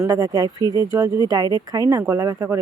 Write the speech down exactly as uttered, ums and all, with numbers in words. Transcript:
থাকে। আর ফ্রিজের জল যদি ডাইরেক্ট খাই না, গলা ব্যথা করে।